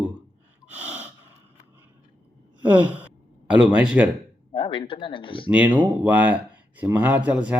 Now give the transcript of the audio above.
Hello Mahesh గారు. వింటున్నానండి. నేను సింహాచల.